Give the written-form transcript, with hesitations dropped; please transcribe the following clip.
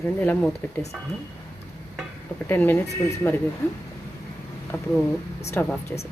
ఇలా మూత పెట్టేసుకున్నాం. ఒక 10 మినిట్స్ పులుసు మరిగాక అప్పుడు స్టవ్ ఆఫ్ చేసాం.